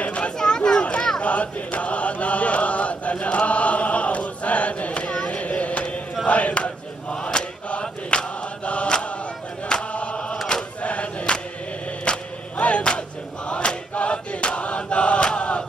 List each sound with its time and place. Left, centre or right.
0.0 s chatter: left
0.4 s a sound: centre
1.2 s mantra: left
6.2 s battle cry: left
7.8 s chant: centre
10.8 s choir: left
12.0 s music: left
13.5 s chant: left